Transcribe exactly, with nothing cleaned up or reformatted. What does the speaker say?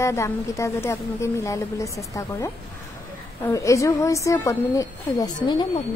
দামকেইটা যাতে আপোনালোকে মিলাই ল'বলৈ চেষ্টা কৰে। আৰু এইযোৰ হৈছে পদ্মিনী ৰেশ্মি নে।